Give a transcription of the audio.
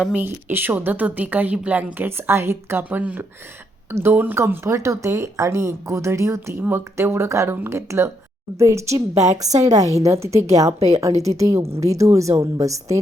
मी शोधत होती काही ब्लँकेट्स आहेत का, पण दोन कम्फर्ट होते आणि एक गोधडी होती, मग तेवढं काढून घेतलं. बेडची बॅक साईड आहे ना, तिथे गॅप आहे आणि तिथे एवढी धूळ जाऊन बसते.